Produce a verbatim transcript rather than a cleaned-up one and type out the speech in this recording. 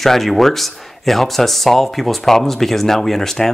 Strategy works. It helps us solve people's problems because now we understand.